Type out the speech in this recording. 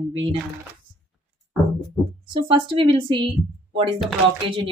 Venus. So first we will see what is the blockage in